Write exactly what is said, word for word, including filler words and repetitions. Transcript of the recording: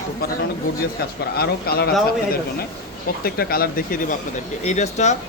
দোপাট্টাটা অনেক গর্জিয়াস কাজ করা। আরও কালার আছে আপনাদের জন্য, প্রত্যেকটা কালার দেখিয়ে দেবো আপনাদেরকে। এই ড্রেসটা।